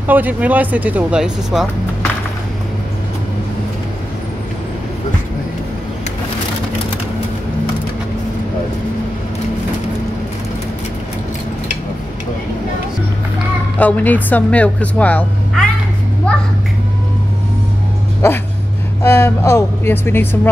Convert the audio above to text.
Oh, I didn't realise they did all those as well. Oh, we need some milk as well. And rock. Oh, yes, we need some.